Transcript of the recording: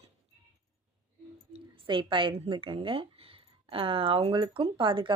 சேஃபாக இருந்துக்கங்க. அவங்களுக்கும் பாதுகாப்பு.